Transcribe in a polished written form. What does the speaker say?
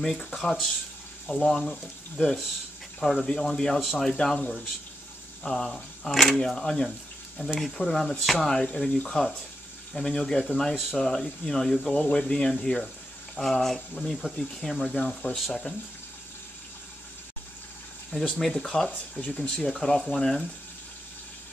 Make cuts along this part of the, along the outside downwards on the onion, and then you put it on the side, and then you cut, and then you'll get the nice, you go all the way to the end here. Let me put the camera down for a second. I just made the cut. As you can see, I cut off one end.